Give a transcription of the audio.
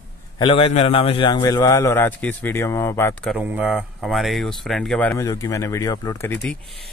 Hello guys, मेरा नाम है शशांक बेलवाल और आज की इस वीडियो में मैं बात करूंगा हमारे उस फ्रेंड के बारे में जो कि मैंने वीडियो अपलोड करी थी।